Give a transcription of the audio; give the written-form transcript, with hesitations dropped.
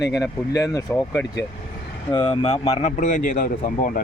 ഇങ്ങനെ പുല്ലേന്ന് ഷോക്കടിച്ച് മരണപ്പെടുകയും ചെയ്ത ഒരു സംഭവം ഉണ്ടായി.